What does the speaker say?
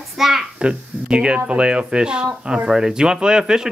What's that? You get Filet-O-Fish on Fridays. Do you want Filet-O-Fish or